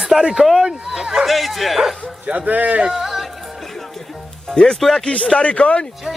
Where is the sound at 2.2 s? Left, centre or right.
Right.